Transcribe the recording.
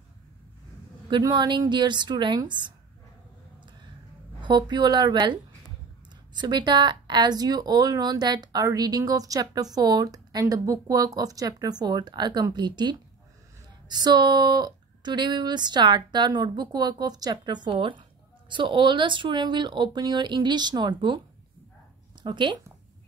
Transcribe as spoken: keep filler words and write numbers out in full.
Good morning, dear students. Hope you all are well. So beta, as you all know that our reading of chapter fourth and the bookwork of chapter fourth are completed. So today we will start the notebook work of chapter four. So all the students will open your English notebook. Okay.